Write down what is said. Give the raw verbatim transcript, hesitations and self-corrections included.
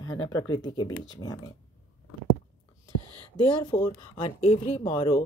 है ना, प्रकृति के बीच में हमें। Therefore on every morrow.